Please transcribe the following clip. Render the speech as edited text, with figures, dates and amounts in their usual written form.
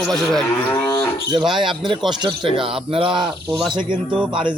প্রবাসী ভাই একদিন যে ভাই আপনার কষ্টের টাকা, আপনারা প্রবাসে কিন্তু পাড়ি।